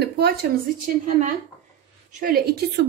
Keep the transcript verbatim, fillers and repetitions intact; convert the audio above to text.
Poğaçamız için hemen şöyle iki su